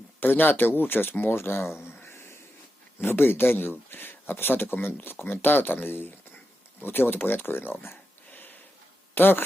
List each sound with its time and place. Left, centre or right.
0.2 s speech: left
2.0 s a sound: left
3.0 s speech: left